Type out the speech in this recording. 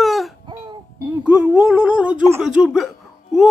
Nggih, lho lho jombek-jombek.